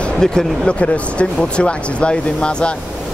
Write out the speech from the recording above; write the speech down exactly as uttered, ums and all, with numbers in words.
You can look at a simple two-axis lathe in Mazak.